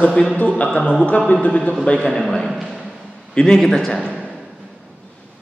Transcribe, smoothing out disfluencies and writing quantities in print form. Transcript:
Pintu akan membuka pintu-pintu kebaikan yang lain. Ini yang kita cari.